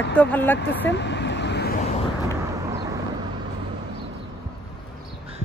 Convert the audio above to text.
তো ভালো লাগতেছে।